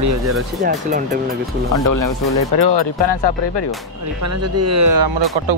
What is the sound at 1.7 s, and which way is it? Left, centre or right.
Speech, left.